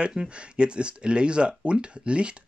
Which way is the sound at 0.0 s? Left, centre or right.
Centre.